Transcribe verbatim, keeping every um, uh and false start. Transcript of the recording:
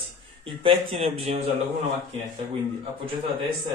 Il pettine bisogna usarlo come una macchinetta, quindi appoggiate la testa.